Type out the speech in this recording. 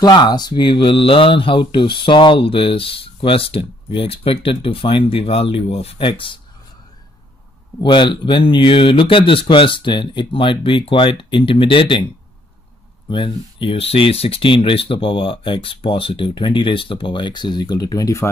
Class, we will learn how to solve this question. We are expected to find the value of x. Well, when you look at this question, it might be quite intimidating when you see 16 raised to the power x positive 20 raised to the power x is equal to 25.